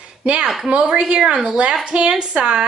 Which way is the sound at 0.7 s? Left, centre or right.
Right.